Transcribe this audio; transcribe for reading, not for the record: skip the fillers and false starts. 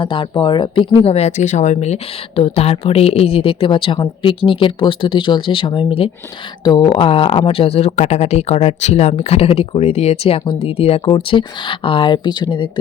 তারপর পিকনিক হবে আজকে সবাই মিলে। তো তারপরে এই যে দেখতে পাচ্ছ এখন পিকনিকের প্রস্তুতি চলছে সবাই মিলে। তো আমার যতটুকু কাটাকাটি করার ছিল আমি কাটাকাটি করে দিয়েছি, এখন দিদিরা করছে। আর পিছনে দেখতে